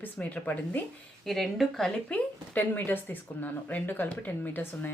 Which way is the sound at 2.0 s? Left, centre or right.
Left.